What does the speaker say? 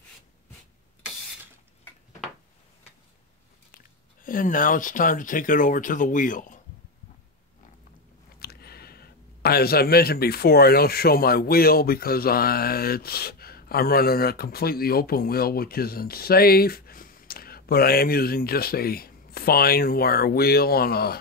And now it's time to take it over to the wheel. As I mentioned before, I don't show my wheel because I'm running a completely open wheel, which isn't safe. But I am using just a fine wire wheel on a